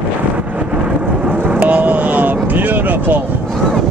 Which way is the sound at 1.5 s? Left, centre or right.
Right.